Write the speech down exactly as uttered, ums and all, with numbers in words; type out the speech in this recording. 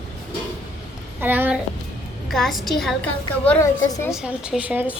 আর আমার গাছটি হালকা হালকা বড় হইতেছে।